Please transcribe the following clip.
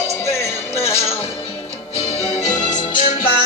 Stand now. Stand by.